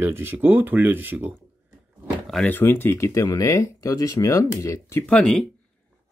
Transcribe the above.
돌려주시고 돌려주시고 안에 조인트 있기 때문에 껴주시면 이제 뒷판이.